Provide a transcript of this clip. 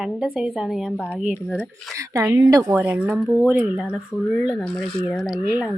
രണ്ട് സൈസാണ് ഞാൻ പാകിയിരുന്നത്. രണ്ടും ഒരെണ്ണം പോലും ഇല്ലാതെ ഫുള്ള് നമ്മുടെ ചീരകളെല്ലാം.